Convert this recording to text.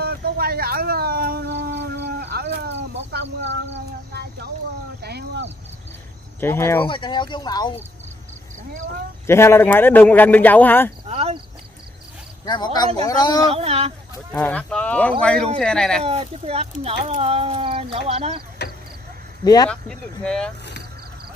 Có quay ở một công ngay chỗ chạy heo không? Chạy heo. Chạy heo chứ không nào. Chạy heo á. Chạy heo là ngoài đó đường gần đường dầu hả? Ờ. Ngay một công bữa đó. À. Bữa quay luôn xe này nè. Chiếc BS nhỏ nhỏ bạn đó. BS. Dính đường xe.